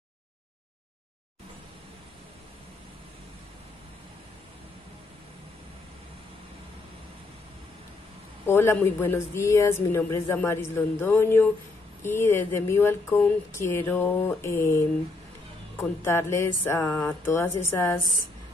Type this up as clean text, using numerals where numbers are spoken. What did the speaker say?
Hola, muy buenos días. Mi nombre es Damaris Londoño y desde mi balcón quiero contarles a todas esas